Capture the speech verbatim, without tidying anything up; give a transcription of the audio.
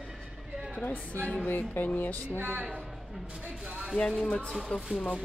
Красивые, конечно. Я мимо цветов не могу.